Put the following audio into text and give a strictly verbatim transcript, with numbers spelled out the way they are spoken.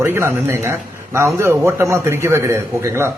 வரைக்கும் நான் நின்னேங்க. நான் வந்து ஓட்டம்லாம் தெரிக்கவே கிடையாது, ஓகேங்களா?